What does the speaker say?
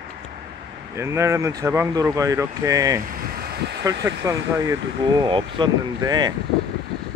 옛날에는 제방도로가 이렇게 철책선 사이에 두고 없었는데.